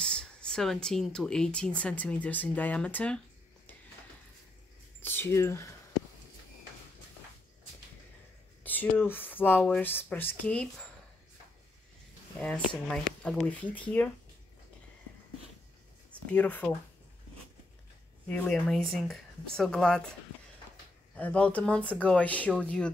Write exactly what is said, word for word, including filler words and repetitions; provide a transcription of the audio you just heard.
seventeen to eighteen centimeters in diameter. Two, two flowers per scape. Yes, and my ugly feet here. It's beautiful, really amazing. I'm so glad. About a month ago I showed you.